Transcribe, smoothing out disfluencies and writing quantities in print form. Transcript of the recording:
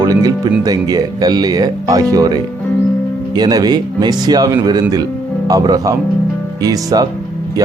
ஒழுங்கில் பின்தங்கிய கலிலேய ஆகியோரே. எனவே மெசியாவின் விருந்தில் ஆபிரகாம், ஈசாக்,